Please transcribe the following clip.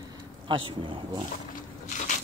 Açmıyor bu.